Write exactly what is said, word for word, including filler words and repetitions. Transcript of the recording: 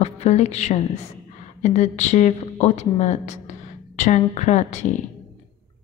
afflictions and achieve ultimate tranquility.